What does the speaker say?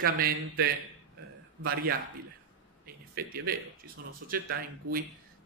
Variabile. E in effetti è vero, ci sono società in cui